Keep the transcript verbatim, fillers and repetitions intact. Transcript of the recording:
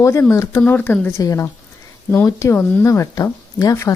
ഓതി നിർത്തുന്നിടത്ത് എന്ത് ചെയ്യണം? നൂറ്റി ഒന്ന് വട്ടം യാ.